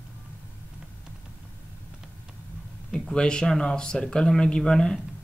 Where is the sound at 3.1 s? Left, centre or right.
Centre.